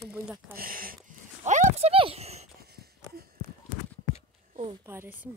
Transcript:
O boi da cara. Olha lá pra você ver. Oh, parece.